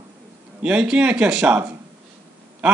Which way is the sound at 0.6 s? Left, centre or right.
Centre.